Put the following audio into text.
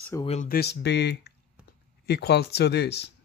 So will this be equal to this?